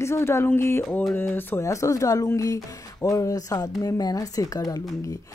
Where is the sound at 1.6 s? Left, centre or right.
Left.